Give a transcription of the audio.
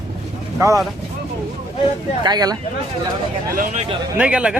का हो दादा, काय गेला? नाही गेला का?